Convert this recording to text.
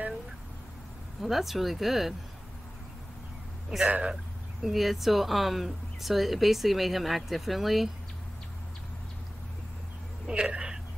Well, that's really good. Yeah. Yeah, so it basically made him act differently. Yes.